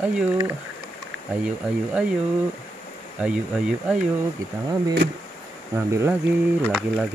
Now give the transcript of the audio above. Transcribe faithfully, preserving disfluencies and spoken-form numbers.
Ayo, ayo, ayo, ayo, ayo, ayo, ayo, kita ngambil, ngambil lagi, lagi, lagi.